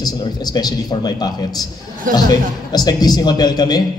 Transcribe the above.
On earth, especially for my pockets. Okay? Tapos nag-Disney Hotel kami.